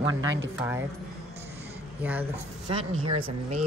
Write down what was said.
$1.95. Yeah, the Fenton here is amazing.